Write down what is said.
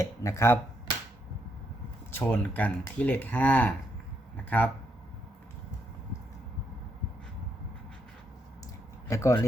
นะครับ ชนกันที่เลข5นะครับ แล้วก็เล